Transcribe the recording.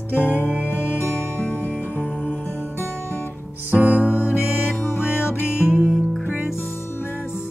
Day. Soon it will be Christmas.